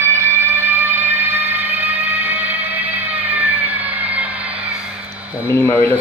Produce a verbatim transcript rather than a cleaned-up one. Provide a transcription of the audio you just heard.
La mínima velocidad.